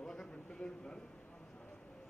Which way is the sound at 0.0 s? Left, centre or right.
Centre.